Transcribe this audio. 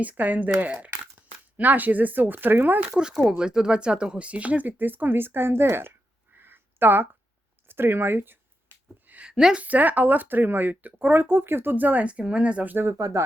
Військ КНДР. Наші ЗСУ втримають Курську область до 20 січня під тиском військ КНДР. Так, втримають. Не все, але втримають. Король кубків тут Зеленським мене завжди випадає.